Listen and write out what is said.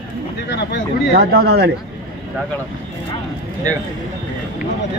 दादा दादाले.